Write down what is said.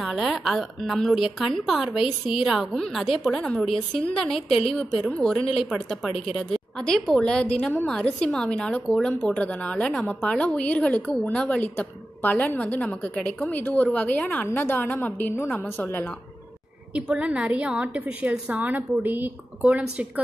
நம்மளுடைய கண் பார்வை சீராகும். அதே போல் நம்மளுடைய சிந்தனை தெளிவு பெறும், ஒருநிலைப்படுத்தப்படுகிறது. அதே போல் தினமும் அரிசி மாவினால் கோலம் போடுறதுனால நம்ம பல உயிர்களுக்கு உணவளித்த பலன் வந்து நமக்கு கிடைக்கும். இது ஒரு வகையான அன்னதானம் அப்படின்னு நம்ம சொல்லலாம். இப்போல்லாம் நிறைய ஆர்டிஃபிஷியல் சாணப்பொடி, கோலம் ஸ்டிக்கர்.